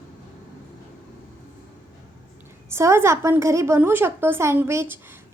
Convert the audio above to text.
सहज आपण घरी बनवू शकतो सँडविच.